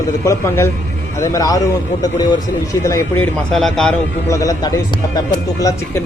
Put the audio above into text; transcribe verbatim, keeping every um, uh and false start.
குழப்பங்கள், அதே மாதிரி ஆர்வம் கூட்டக்கூடிய ஒரு சில விஷயத்தெல்லாம் எப்படி எப்படி மசாலா, காரம், உப்பு, மிளகெல்லாம் தடவி பெப்பர் தூக்கலாம் சிக்கன்.